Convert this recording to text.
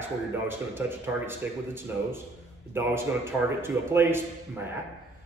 Where your dog's going to touch a target stick with its nose. The dog's going to target to a place mat.